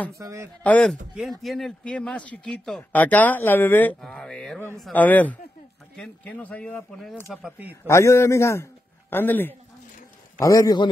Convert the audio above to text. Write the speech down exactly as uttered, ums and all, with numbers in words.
Vamos a ver. A ver. ¿Quién tiene el pie más chiquito? Acá, la bebé. A ver, vamos a ver. A ver. ¿Quién, quién nos ayuda a poner el zapatito? Ayúdame, mija. Ándele. A ver, viejo.